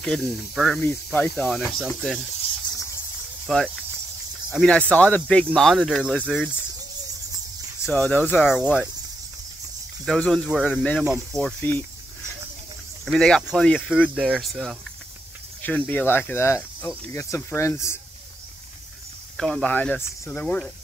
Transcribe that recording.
Burmese python or something. But I mean, I saw the big monitor lizards. So those are what? Those ones were at a minimum 4 feet. I mean, they got plenty of food there, so shouldn't be a lack of that. Oh, we got some friends coming behind us. So there weren't.